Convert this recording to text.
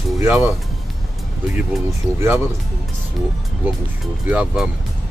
Благословява, да ги благословявам.